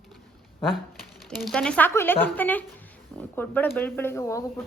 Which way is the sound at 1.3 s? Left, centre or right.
Centre.